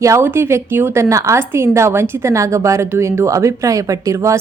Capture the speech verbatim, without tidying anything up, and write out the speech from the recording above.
ಯಾವುದೇ ವ್ಯಕ್ತಿಯು ತನ್ನ ಆಸ್ತಿಯಿಂದ ವಂಚಿತನಾಗಬಾರದು ಎಂದು ಅಭಿಪ್ರಾಯಪಟ್ಟಿರುವ.